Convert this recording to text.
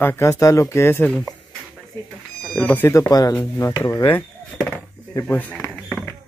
Acá está lo que es el vasito para nuestro bebé. Y pues.